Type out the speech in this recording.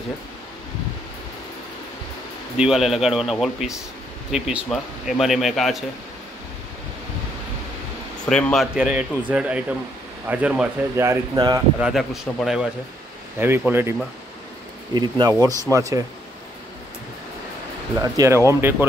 છે. દિવાલે લગાડવાના wall piece 3 પીસમાં, એમાં ને એમાં એક આ છે. ફ્રેમમાં અત્યારે A to Z item હાજરમાં છે, જે આ રીતના રાધાકૃષ્ણ પણ આવ્યા છે હેવી ક્વોલિટીમાં, એ રીતના હોર્સમાં છે. એટલે અત્યારે હોમ ડેકોરેશન.